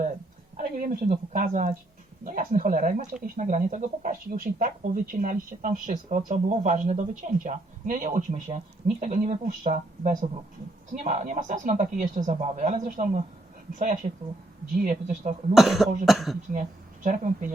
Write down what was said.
Ale nie wiemy, czego pokazać. No jasny cholera, jak macie jakieś nagranie, to go pokażcie. Już i tak powycinaliście tam wszystko, co było ważne do wycięcia. Nie, nie łudźmy się, nikt tego nie wypuszcza bez obróbki. To nie ma sensu na takie jeszcze zabawy, ale zresztą, no, co ja się tu dziwię, przecież to ludzie chorzy psychicznie czerpią pieniądze.